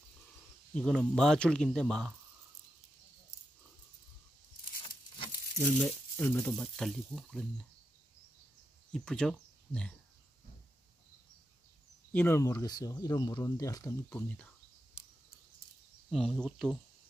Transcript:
이거는 마줄기인데 마. 열매도 막 달리고 그렇네. 이쁘죠? 네. 이름을 모르겠어요. 이름 모르는데 일단 이쁩니다. 이것도.